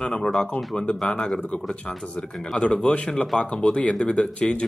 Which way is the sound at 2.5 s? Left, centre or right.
Left.